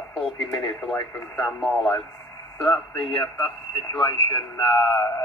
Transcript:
40 minutes away from Saint Malo. So that's the situation.